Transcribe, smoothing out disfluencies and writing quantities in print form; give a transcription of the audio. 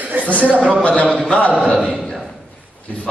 Stasera però parliamo di un'altra diga che fa